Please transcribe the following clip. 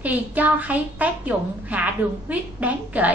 Thì cho thấy tác dụng hạ đường huyết đáng kể.